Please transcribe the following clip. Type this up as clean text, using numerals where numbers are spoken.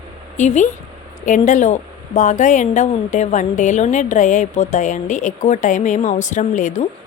ఇవి ఎండలో బాగా ఎండ ఉంటే వన్ డేలోనే డ్రై అయిపోతాయండి, ఎక్కువ టైం ఏం అవసరం లేదు.